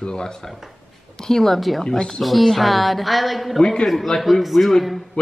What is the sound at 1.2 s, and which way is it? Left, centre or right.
A woman's voice, centre.